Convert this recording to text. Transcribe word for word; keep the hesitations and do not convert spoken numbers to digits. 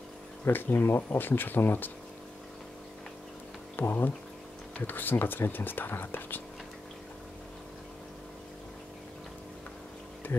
Ингээл ийм олон чулуунууд боогно. Тэгээд хүссэн газрын тэнд тараагаад тавьчихна.